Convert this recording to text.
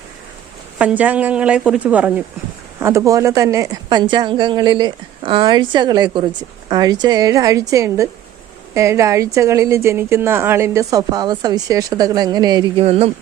പഞ്ചാംഗങ്ങളെക്കുറിച്ച് പറഞ്ഞു. അതുപോലെ തന്നെ പഞ്ചാംഗങ്ങളിൽ ആഴ്ചകളെക്കുറിച്ച്, ആഴ്ച 7 ആഴ്ചയുണ്ട്. 7 ആഴ്ചകളിൽ ജനിക്കുന്ന ആളിന്റെ സ്വഭാവ സവിശേഷതകൾ എങ്ങനെയായിരിക്കുമെന്നും.